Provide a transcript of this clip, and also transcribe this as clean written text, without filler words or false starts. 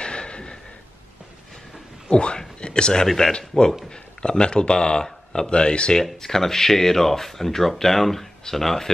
Oh, it's a heavy bed. Whoa, that metal bar up there, you see it? It's kind of sheared off and dropped down. So now it